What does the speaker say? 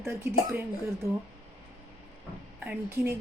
तर किती प्रेम करतो. आणखीन एक.